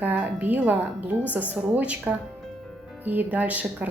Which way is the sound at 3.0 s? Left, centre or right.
Right.